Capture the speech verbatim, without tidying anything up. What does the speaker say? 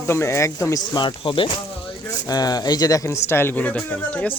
একদম একদম স্মার্ট হবে। এই যে দেখেন স্টাইলগুলো দেখেন, ঠিক আছে।